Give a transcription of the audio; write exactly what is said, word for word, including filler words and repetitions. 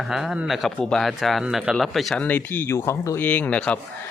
หารนะครับครูบาอาจารย์นะครับรับไปฉันในที่อยู่ของตัวเองนะครับ